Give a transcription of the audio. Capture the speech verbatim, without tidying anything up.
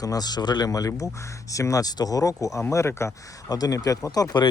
У нас Chevrolet Malibu сімнадцятого року, Америка, один і п'ять мотор, передній.